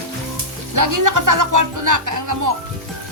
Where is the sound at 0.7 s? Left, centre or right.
Right.